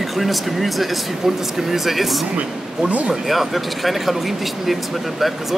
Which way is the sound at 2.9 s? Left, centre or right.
Right.